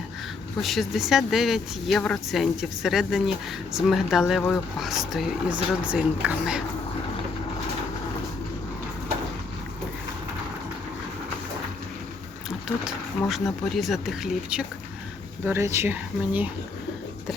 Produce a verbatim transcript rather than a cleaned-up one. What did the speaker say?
По шістдесят дев'ять євроцентів, всередині з мигдалевою пастою і з родзинками. А тут можна порізати хлібчик. До речі, мені